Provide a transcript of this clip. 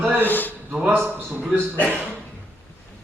Звертаюсь до вас особисто.